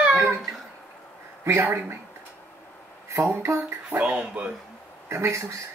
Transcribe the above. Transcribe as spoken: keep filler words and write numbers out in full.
What are we doing? We already made the phone book? What? Phone book. That makes no sense.